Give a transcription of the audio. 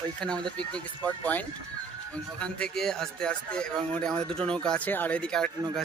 ওইখানে আমাদের picnic spot point, এবং ওখান থেকে আস্তে আস্তে, এবং ওখানে আমাদের দুটো নৌকা আছে, আর এদিকে আরেকটা নৌকা।